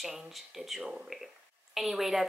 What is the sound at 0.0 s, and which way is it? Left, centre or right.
Speech, centre.